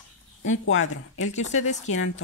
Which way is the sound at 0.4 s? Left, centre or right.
Left.